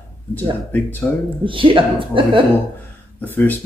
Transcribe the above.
Into the big toe. Yeah. Before the first.